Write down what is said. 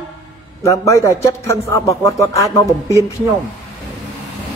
ដើម្បីតែចិត្តខឹងស្អប់របស់គាត់គាត់អាចមកបំពេញខ្ញុំ។